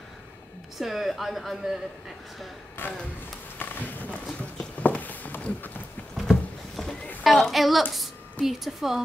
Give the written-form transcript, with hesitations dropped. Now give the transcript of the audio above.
So I'm an expert. Not scratched. Oh, it looks beautiful.